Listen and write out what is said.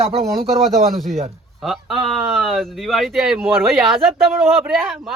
આપણે વણું કરવા જવાનું છે યાર. હા, દિવાળી તે મોરભાઈ આજ જ તમને વાપર્યા.